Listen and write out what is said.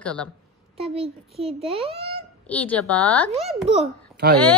Bakalım. Tabii ki de İyice bak. Bu. Hayır.